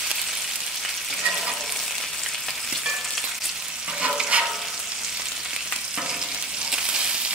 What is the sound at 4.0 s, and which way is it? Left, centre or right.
Frying, right.